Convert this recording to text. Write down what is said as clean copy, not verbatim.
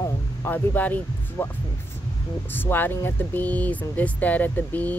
Everybody swatting at the bees and this, that at the bees.